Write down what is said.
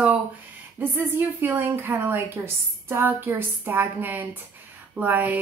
So this is you feeling kind of like you're stuck, you're stagnant, like